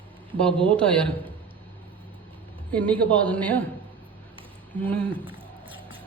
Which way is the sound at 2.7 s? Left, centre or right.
Centre.